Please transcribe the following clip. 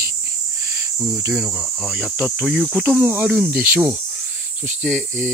というのがやったということもあるんでしょう。そして、